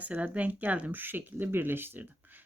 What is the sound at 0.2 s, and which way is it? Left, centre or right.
Speech, right.